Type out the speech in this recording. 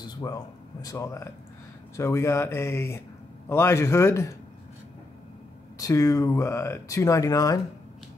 As well. I saw that. So we got a Elijah Hood to 299.